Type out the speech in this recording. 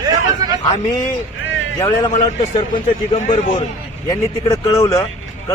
आम्ही ज्या वेळेला मला वाटतं सरपंच दिगंबर बोर यांनी तिकडे कळवलं.